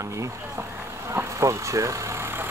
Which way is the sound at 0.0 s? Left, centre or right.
Right.